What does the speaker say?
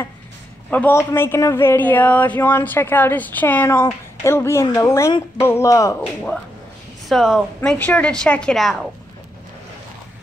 We're both making a video. If you want to check out his channel, it'll be in the link below. So make sure to check it out.